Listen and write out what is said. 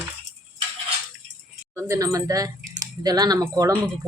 வந்து நம்ம இதெல்லாம் நம்ம குழம்புக்கு.